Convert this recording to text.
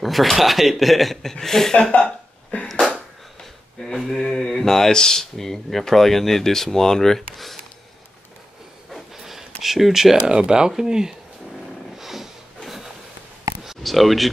Right. And then nice. You're probably gonna need to do some laundry. Shoot, yeah, a balcony. So we just